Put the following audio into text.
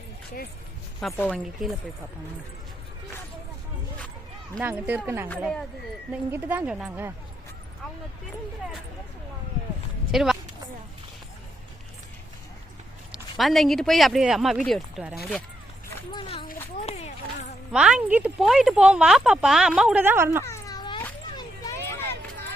பாப்போம், இங்கே கீழே போய் பார்ப்போம். இந்த அங்கிட்டு இருக்குனாங்களே, இந்த இங்கிட்டு தான் சொன்னாங்க. அவங்க திரும்புற இடத்துல சொன்னாங்க. சரி வா, வந்து இங்கிட்டு போய் அப்படியே அம்மா வீடியோ எடுத்துட்டு வரேன். முடியா? வாங்கிட்டு போயிட்டு போவோம். வா பாப்பா, அம்மா கூட தான் வரணும்.